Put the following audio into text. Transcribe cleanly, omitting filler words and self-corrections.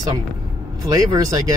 Some flavors, I guess.